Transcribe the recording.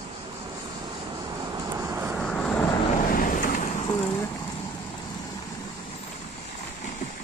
(no speech)